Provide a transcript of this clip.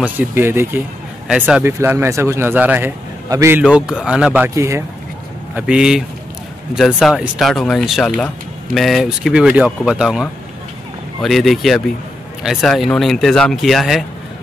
मस्जिद भी है। देखिए ऐसा अभी फ़िलहाल में ऐसा कुछ नज़ारा है। अभी लोग आना बाकी है, अभी जलसा स्टार्ट होगा इंशाअल्लाह, मैं उसकी भी वीडियो आपको बताऊंगा। और ये देखिए अभी ऐसा इन्होंने इंतज़ाम किया है।